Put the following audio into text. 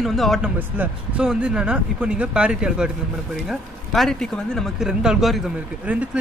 வந்து add நம்பர்ஸில். So வந்து என்னென்னா இப்போ நீங்கள் பேரிட்டி அல்காரிதம் பண்ண போகிறீங்க. பேரிட்டிக்கு வந்து நமக்கு ரெண்டு அல்காரிதம் இருக்குது. ரெண்டுத்துல.